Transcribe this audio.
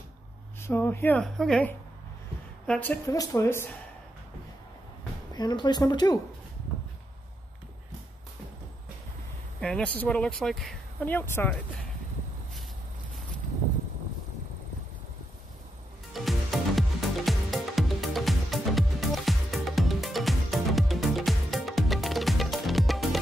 So yeah, okay. That's it for this place. And in place number 2. And this is what it looks like on the outside.